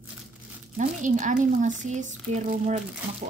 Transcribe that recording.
Nami ing ani, mga sis, pero murag mako.